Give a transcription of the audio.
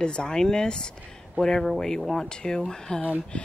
Design this whatever way you want to.